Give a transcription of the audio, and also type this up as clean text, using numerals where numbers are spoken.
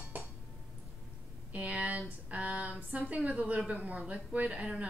And something with a little bit more liquid. I don't know.